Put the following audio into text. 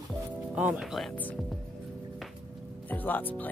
All my plants. There's lots of plants.